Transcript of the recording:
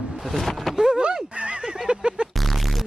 Uy!